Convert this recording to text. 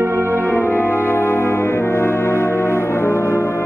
(no speech)